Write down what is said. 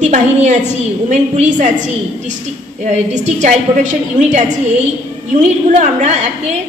বাহিনী আছি, women police আছি, district child protection unit আছে। এই ইউনিটগুলো আমরা একে।